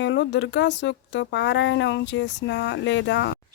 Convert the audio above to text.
దుర్గా సూక్త పారాయణం చేసిన లేదా.